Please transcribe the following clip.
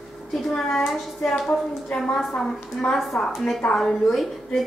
Titlul în este raportul între masa metalului.